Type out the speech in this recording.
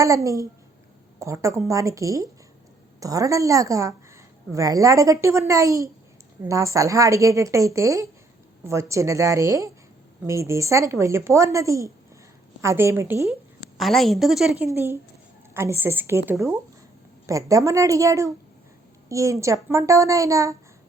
అన్నీ కోట గుమ్మానికి తోరణంలాగా వేళ్లాడగట్టి ఉన్నాయి. నా సలహా అడిగేటట్టయితే వచ్చిన దారే మీ దేశానికి వెళ్ళిపో అన్నది. అదేమిటి, అలా ఎందుకు జరిగింది అని శశికేతుడు పెద్దమ్మని అడిగాడు. ఏం చెప్పమంటావు నాయనా?